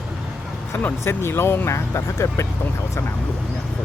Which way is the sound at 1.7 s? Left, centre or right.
Left.